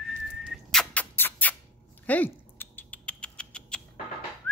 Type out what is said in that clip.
Hey.